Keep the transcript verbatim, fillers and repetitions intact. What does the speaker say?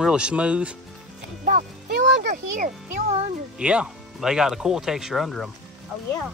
Really smooth. No, feel under here. Feel under. Yeah, they got a cool texture under them. Oh, yeah.